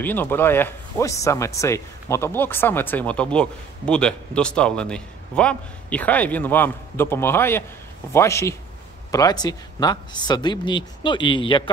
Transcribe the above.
Він обирає ось саме цей мотоблок. Саме цей мотоблок буде доставлений вам, і хай він вам допомагає в вашій праці на садибній, ну і яка.